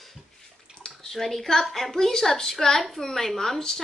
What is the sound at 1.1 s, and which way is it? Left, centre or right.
A woman's voice, centre.